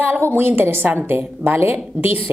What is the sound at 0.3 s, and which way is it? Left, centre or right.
A woman's voice, right.